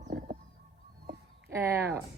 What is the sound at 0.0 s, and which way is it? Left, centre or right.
Bird, right.